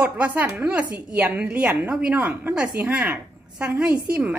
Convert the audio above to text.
ว่าซั่น มันละสิเอียนเลี่ยนเนาะพี่น้อง มันละสิฮาก สั่งให้ซิม